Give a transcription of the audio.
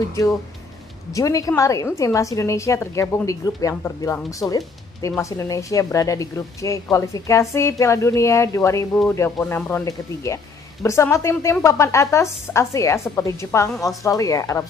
7 Juni kemarin, Timnas Indonesia tergabung di grup yang terbilang sulit. Timnas Indonesia berada di grup C kualifikasi Piala Dunia 2026 ronde ketiga bersama tim-tim papan atas Asia seperti Jepang, Australia, Arab